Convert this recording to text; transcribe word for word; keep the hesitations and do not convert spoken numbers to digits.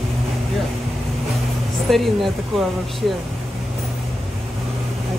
Yeah. Старинное такое вообще.